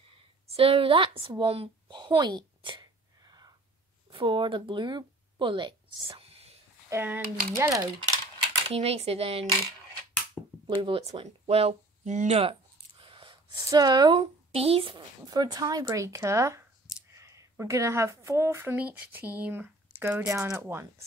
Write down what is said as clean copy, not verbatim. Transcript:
So that's 1 point for the blue bullets. And yellow. If he makes it, then blue bullets win. Well, no. So, these for tiebreaker, we're going to have 4 from each team go down at once.